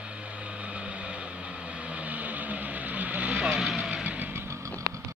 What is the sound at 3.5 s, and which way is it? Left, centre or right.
Vehicle, centre.